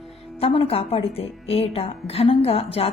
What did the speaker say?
తమను కాపాడితే ఏటా ఘనంగా.